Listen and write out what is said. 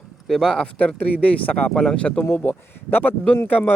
'Di ba? After 3 days, saka pa lang siya tumubo. Dapat doon ka.